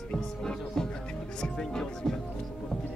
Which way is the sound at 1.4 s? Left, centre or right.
Centre.